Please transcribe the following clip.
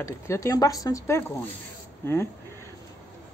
Aqui eu tenho bastante begônia, né?